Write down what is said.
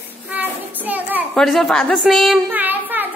Hardik Sehgal. What is your father's name? My father.